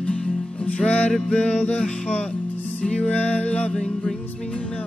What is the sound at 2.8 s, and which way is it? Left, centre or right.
Music, left.